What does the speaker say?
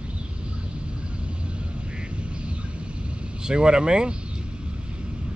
See what I mean?